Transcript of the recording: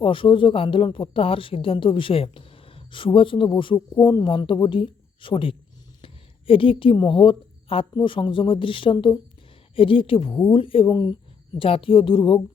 অসহযোগ আন্দোলন প্রত্যাহার সিদ্ধান্ত বিষয়ে সুভাষচন্দ্র বসু কোন মন্তব্যটি সঠিক? এটি একটি মহৎ আত্মসংযমের দৃষ্টান্ত। এটি একটি ভুল এবং জাতীয় দুর্ভোগ।